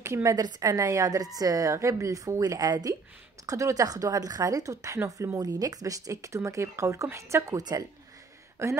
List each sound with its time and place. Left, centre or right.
0.0 s a woman's voice: right
0.4 s a woman's voice: right
3.4 s a woman's voice: right
5.4 s speech: right
7.5 s a woman's voice: right
8.6 s speech: right